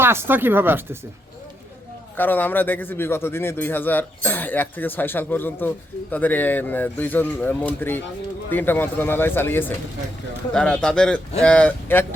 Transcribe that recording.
আস্থা কিভাবে আসতেছে? কারণ আমরা দেখেছি বিগত দিনে 2001 থেকে 6 সাল পর্যন্ত তাদের দুইজন মন্ত্রী তিনটা মন্ত্রণালয় চালিয়েছে। তারা তাদের একটি।